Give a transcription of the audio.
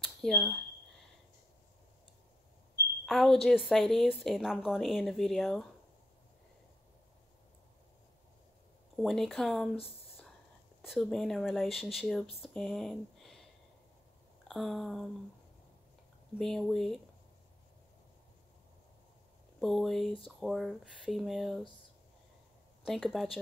Yeah. I will just say this and I'm going to end the video. When it comes to being in relationships and being with boys or females, think about